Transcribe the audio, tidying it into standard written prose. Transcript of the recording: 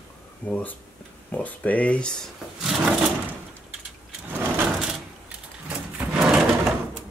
More space.